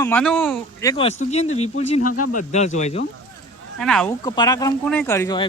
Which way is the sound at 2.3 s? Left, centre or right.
Centre.